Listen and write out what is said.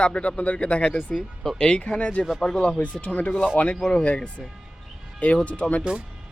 Update আপনাদেরকে দেখাইতেছি। তো এইখানে যে ব্যাপারগুলো হয়েছে, টমেটোগুলো অনেক বড় হয়ে গেছে। এই হচ্ছে টমেটো।